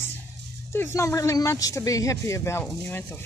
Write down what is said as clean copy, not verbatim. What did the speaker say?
There's not really much to be happy about when you're at the